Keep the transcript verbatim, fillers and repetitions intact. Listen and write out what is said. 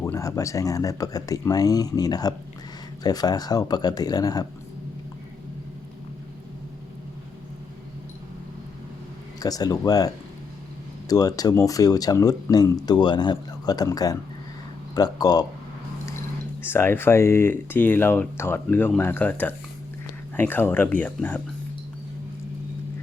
นะครับว่าใช้งานได้ปกติไหมนี่นะครับ ไฟฟ้าเข้าปกติแล้วนะครับ ก็สรุปว่า ตัวเทอร์โมฟิลชำรุดหนึ่งตัวนะครับ เราก็ทำการ ประกอบ สายไฟที่เราถอดเนื้อออกมาก็จัด ให้เข้าระเบียบนะครับ